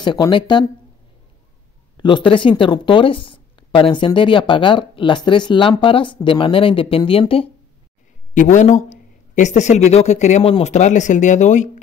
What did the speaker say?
Se conectan los tres interruptores para encender y apagar las tres lámparas de manera independiente. Y bueno, este es el video que queríamos mostrarles el día de hoy.